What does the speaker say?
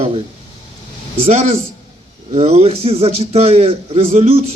Зараз Олексій зачитає резолюцію.